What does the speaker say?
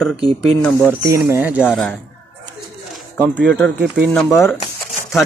की pin number 3 में जा रहा है। कंप्यूटर की पिन नंबर।